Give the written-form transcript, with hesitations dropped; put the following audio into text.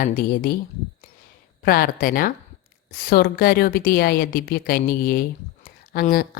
തീയതി. പ്രാർത്ഥന. സ്വർഗാരോപിതയായ ദിവ്യകന്യകയെ, അങ്ങ്